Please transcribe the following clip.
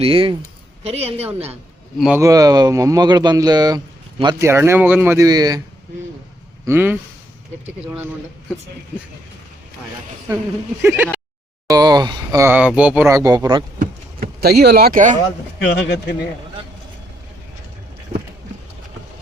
ಕರಿ ಅಂದೆ ಅವನ್ನ. ಮೊಮ್ಮಗಳು ಬಂದ್ಲು, ಮತ್ತೆ ಎರಡನೇ ಮಗನ ಮದ್ವಿ. ಲಿಪ್ಸ್ಟಿಕ್ ಹಚ್ಕೊಳ ನೋಡು. ಓ, ಬೋಪುರಾಗ್ ಬೋಪುರಾಗ್ ತೆಗಿಯಲ್ಲ ಆಕ. ಹೇಳಕತ್ತೀನಿ.